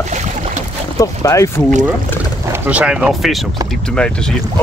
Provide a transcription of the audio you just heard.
Toch bijvoeren. Er zijn wel vissen op de dieptemeter, zie je.